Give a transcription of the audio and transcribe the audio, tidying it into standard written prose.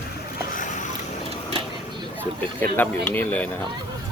สุดเด็ดเคล็ดลับอยู่ตรงนี้เลยนะครับ